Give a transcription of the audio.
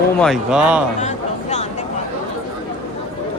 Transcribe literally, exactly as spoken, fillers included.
Oh my god.